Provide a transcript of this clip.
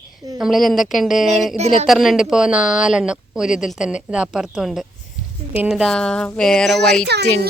നമ്മളിൽ എന്തൊക്കെയുണ്ട്? ഇതിൽ എത്ര ഉണ്ട് ഇപ്പോൾ? നാലെണ്ണം ഒരു ഇതിൽ തന്നെ. ഇത് അപ്പുറത്തുണ്ട്. പിന്നെ ഇതാ വേറെ വൈറ്റ് ഉണ്ട്.